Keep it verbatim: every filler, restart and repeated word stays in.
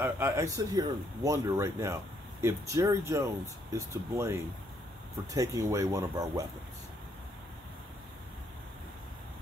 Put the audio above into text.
I, I sit here and wonder right now if Jerry Jones is to blame for taking away one of our weapons.